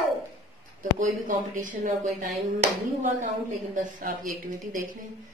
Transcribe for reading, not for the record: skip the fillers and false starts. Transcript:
तो कोई भी कंपटीशन और कोई टाइम नहीं हुआ काउंट, लेकिन बस आप ये एक्टिविटी देख लें।